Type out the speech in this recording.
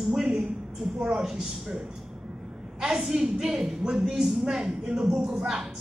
Willing to pour out his Spirit, as he did with these men in the book of Acts.